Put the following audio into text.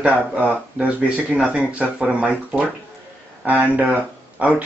Tab, there's basically nothing except for a mic port, and out